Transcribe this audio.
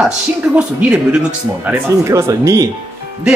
進化コスト2でムルムクスもなれます。進化コスト2。で、